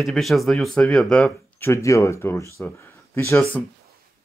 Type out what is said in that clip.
Я тебе сейчас даю совет, да, что делать, короче. Ты сейчас.